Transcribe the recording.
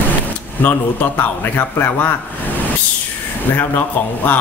นอนหนูต่อเต่านะครับ แปลว่า นะครับเนาะของ